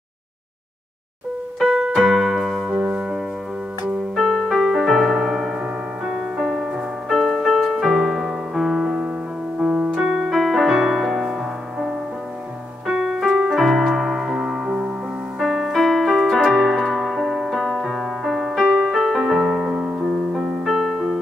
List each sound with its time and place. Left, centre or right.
1.6 s keyboard: centre
2.8 s music: centre
4.1 s keyboard: centre
6.3 s music: centre
9.6 s piano: centre
10.3 s music: centre
12.8 s keyboard: centre
15.4 s piano: centre
18.8 s music: centre
19.7 s music: centre
20.6 s music: centre